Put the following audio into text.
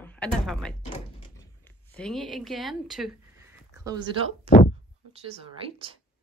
And I have my thingy again to close it up, which is all right.